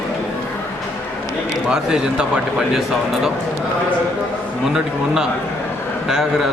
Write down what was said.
Bharatiya Janata party పనిచేస్తూ ఉన్నదో, మొన్నటికి మొన్న ప్రయాగరాజ్.